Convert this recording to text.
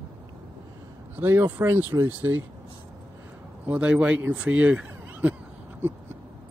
Are they your friends, Lucy? Or are they waiting for you?